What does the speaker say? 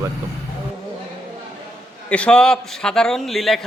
একদম। এসব সাধারণ লীলা।